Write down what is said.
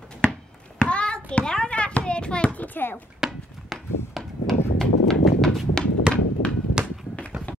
Okay, that was actually a 22.